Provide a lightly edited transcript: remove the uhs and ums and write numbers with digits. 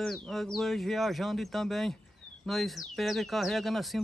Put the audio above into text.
Hoje viajando e também nós pega e carrega na.